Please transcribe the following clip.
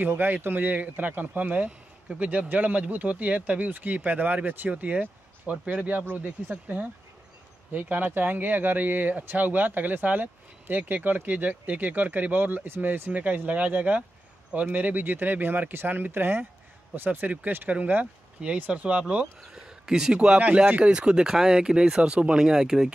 होगा, ये तो मुझे इतना कंफर्म है, क्योंकि जब जड़ मजबूत होती है तभी उसकी पैदावार भी अच्छी होती है। और पेड़ भी आप लोग देख ही सकते हैं। यही कहना चाहेंगे, अगर ये अच्छा हुआ तो अगले साल एक एकड़ करीब और इसमें का लगाया जाएगा। और मेरे भी जितने भी हमारे किसान मित्र हैं वो सबसे रिक्वेस्ट करूंगा कि यही सरसों आप लोग किसी को आप ले आकर इसको दिखाए हैं कि नहीं सरसों बढ़िया है कि नहीं?